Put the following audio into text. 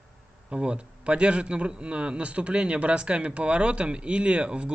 Вот. Поддерживать наступление бросками по воротам или в